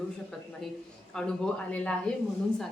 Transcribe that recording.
शकत नाही. अनुभव आलेला आहे म्हणून सांग.